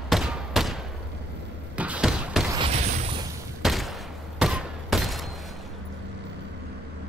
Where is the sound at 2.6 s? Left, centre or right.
Centre.